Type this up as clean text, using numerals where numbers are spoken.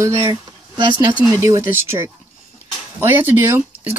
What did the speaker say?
There. That's nothing to do with this trick. All you have to do is